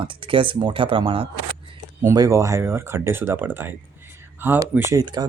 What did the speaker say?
तितक्याच मोठ्या प्रमाणात मुंबई गोवा हायवेवर खड्डेसुद्धा पडत आहेत. हा विषय इतका.